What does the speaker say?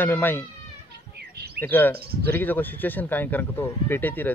माई एक जरगी जको सिचुएशन काई करन कतो पेटेती।